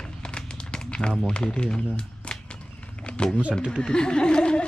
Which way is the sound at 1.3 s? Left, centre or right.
Left.